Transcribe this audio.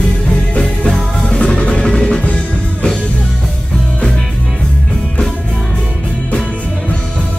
(no speech)